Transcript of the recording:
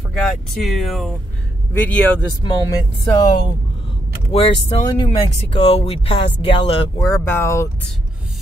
Forgot to video this moment. So we're still in New Mexico. We passed Gallup. We're about